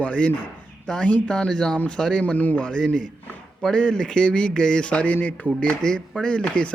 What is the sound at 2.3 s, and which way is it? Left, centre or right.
Speech, left.